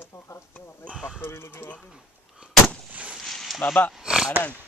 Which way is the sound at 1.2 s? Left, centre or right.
Left.